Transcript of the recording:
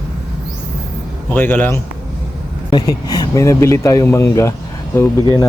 Okay ka lang? May nabili tayong mangga. So bigay na.